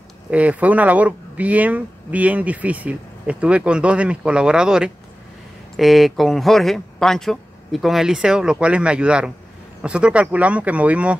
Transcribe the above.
Fue una labor bien, bien difícil. Estuve con dos de mis colaboradores, con Jorge, Pancho y con Eliseo, los cuales me ayudaron. Nosotros calculamos que movimos